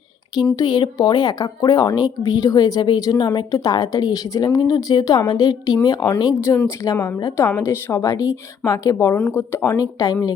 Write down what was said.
কিন্তু এর পরে এক এক করে অনেক ভিড় হয়ে যাবে, এই জন্য আমরা একটু তাড়াতাড়ি এসেছিলাম। কিন্তু যেহেতু আমাদের টিমে অনেকজন ছিলাম আমরা, তো আমাদের সবারই মাকে বরণ করতে অনেক টাইম লেগে।